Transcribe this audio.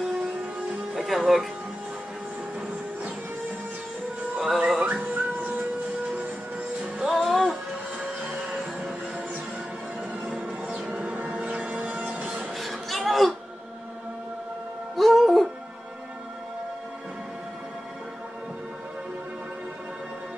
I can't look. Oh! No! No!